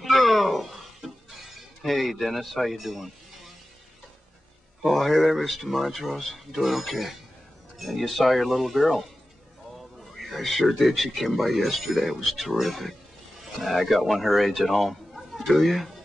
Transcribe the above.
No. Hey, Dennis, how you doing? Oh, hey there, Mr. Montrose. I'm doing okay. You saw your little girl. I sure did. She came by yesterday. It was terrific. I got one her age at home. Do you?